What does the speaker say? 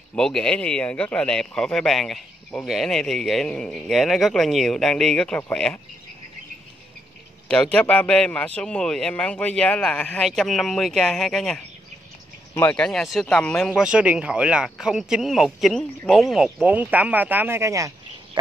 Bộ rễ thì rất là đẹp, khỏi phải bàn rồi. Bộ rễ này thì rễ nó rất là nhiều, đang đi rất là khỏe. Chậu chớp AB mã số 10 em bán với giá là 250k ha cả nhà. Mời cả nhà sưu tầm em qua số điện thoại là 0919 414 838 ha cả nhà.